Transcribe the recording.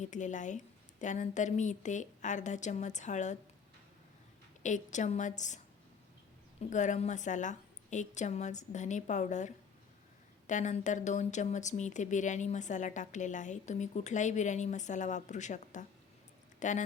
घेतलेला आहे. त्यानंतर मी इथे अर्धा चम्मच हळद, 1 चम्मच गरम मसाला, 1 चम्मच धने पावडर, त्यानंतर 2 चम्मच मी इथे बिर्याणी मसाला टाकलेला आहे. तुम्ही कुठलाही बिर्याणी मसाला वापरू शकता. त्यानंतर.